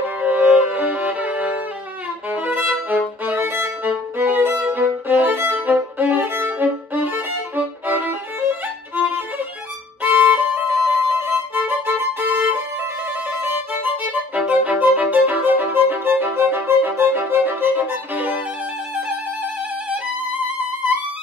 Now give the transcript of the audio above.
(no speech)